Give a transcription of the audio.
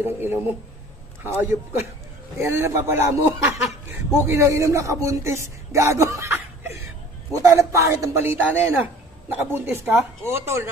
Ang ina mo. Hayop ka. Yan na napapala mo. Bukin ang ina mo, nakabuntis. Gago. Puta na pangit ng balita na yan ah. Nakabuntis ka? Oo, tol.